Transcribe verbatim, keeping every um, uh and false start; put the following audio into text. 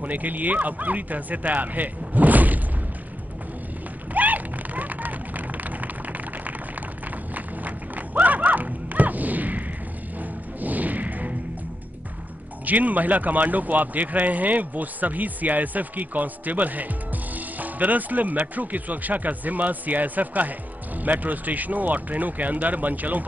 होने के लिए अब पूरी तरह से तैयार है। जिन महिला कमांडो को आप देख रहे हैं वो सभी सीआईएसएफ की कांस्टेबल हैं। दरअसल मेट्रो की सुरक्षा का जिम्मा सीआईएसएफ का है। मेट्रो स्टेशनों और ट्रेनों के अंदर मंचलों।